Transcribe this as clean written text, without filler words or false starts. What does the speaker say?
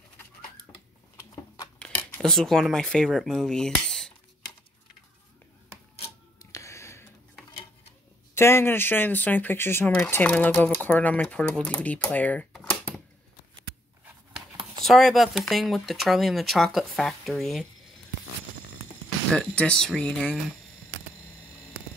This was one of my favorite movies. Today I'm going to show you the Sony Pictures Home Entertainment logo recorded on my portable DVD player. Sorry about the thing with the Charlie and the Chocolate Factory. The disc reading.